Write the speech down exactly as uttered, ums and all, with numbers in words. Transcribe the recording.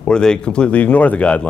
or they completely ignore the guidelines.